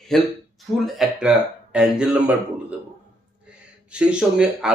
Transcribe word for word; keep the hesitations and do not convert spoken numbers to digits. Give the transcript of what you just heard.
Helpful একটা Angel number বলে দেবো। সেই সঙ্গে।